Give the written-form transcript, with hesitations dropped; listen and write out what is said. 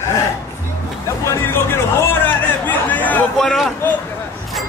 That boy need to go get a water out that bitch, man. What boy?